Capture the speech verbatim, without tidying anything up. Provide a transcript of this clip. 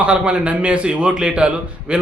మళ్ళీ నమ్మేసి ఓట్లు వేయటాలు. వీళ్ళ.